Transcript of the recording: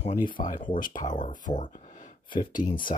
25 horsepower for 15